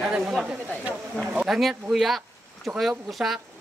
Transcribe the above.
Langit beguyak, pucuk kayu begusak.